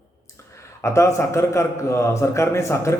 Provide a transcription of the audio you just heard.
आता सरकारने साखर.